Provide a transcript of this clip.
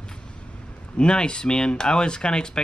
Nice, man. I was kind of expecting.